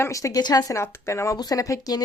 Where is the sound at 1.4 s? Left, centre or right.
Left.